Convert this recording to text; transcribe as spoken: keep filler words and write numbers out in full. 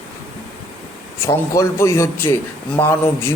সংকল্পই হচ্ছে মানব জীবন।